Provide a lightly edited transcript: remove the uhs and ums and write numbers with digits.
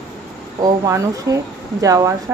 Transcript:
ও মানুষের যাওয়া আসা।